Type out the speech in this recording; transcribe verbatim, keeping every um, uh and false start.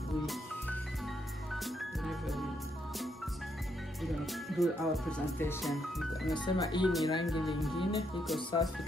We whenever we you know, do our presentation. Nimesema hii ni rangi nyingine iko safi.